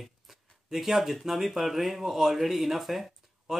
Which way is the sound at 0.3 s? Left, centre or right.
Centre.